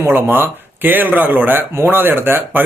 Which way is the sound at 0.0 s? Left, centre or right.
Right.